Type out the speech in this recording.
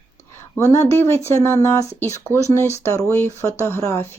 Вона дивиться на нас із кожної старої фотографії.